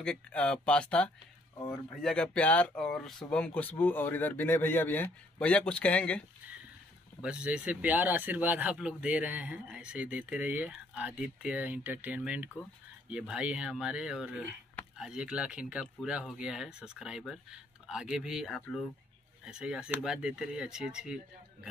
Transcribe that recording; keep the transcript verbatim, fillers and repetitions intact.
के पास था और भैया का प्यार और शुभम खुशबू और इधर विनय भैया भी हैं। भैया कुछ कहेंगे? बस जैसे प्यार आशीर्वाद आप लोग दे रहे हैं ऐसे ही देते रहिए आदित्य इंटरटेनमेंट को। ये भाई हैं हमारे और आज एक लाख इनका पूरा हो गया है सब्सक्राइबर, तो आगे भी आप लोग ऐसे ही आशीर्वाद देते रहिए, अच्छी अच्छी।